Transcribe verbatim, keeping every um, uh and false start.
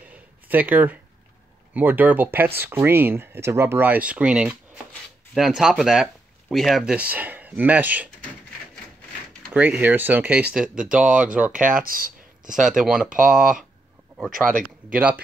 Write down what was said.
Thicker, more durable pet screen. It's a rubberized screening. Then on top of that, we have this mesh grate here, so in case the, the dogs or cats decide they want to paw or try to get up.